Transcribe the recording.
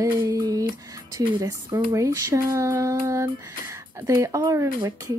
To Desperation. They are in Wicked.